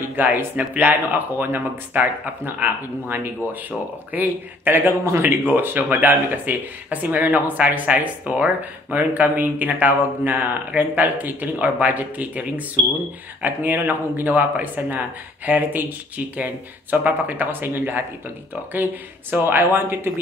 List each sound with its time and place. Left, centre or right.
0.1 s speech: right
5.5 s speech: right